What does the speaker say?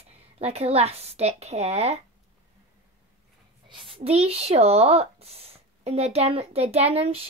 like elastic here. These shorts and they're denim.